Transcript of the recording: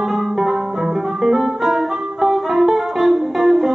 (no speech)